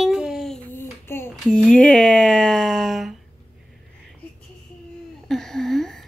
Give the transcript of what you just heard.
Yeah. Uh-huh.